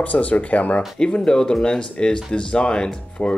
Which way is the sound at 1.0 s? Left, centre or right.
Centre.